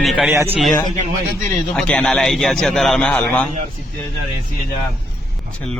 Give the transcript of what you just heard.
નીકળ્યા છીએ. આ કેનાલે આવી ગયા છે અત્યારે અમે હાલમાં. 70,000, 80,000. છેલ્લું.